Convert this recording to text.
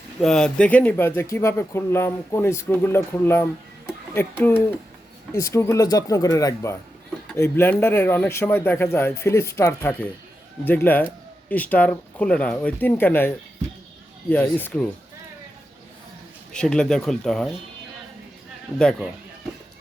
দেখে নিবা যে কিভাবে খুললাম, কোন স্ক্রুগুলো খুললাম। একটু স্ক্রুগুলো যত্ন করে রাখবা। এই ব্লেন্ডারের অনেক সময় দেখা যায় ফিলিপ স্টার থাকে, যেগুলা স্টার খুলে না, ওই তিন কানায় স্ক্রু, সেগুলো দিয়ে খুলতে হয়। দেখো।